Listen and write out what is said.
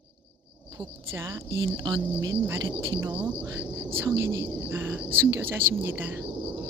복자 인언민 마르티노 성인이 순교자십니다.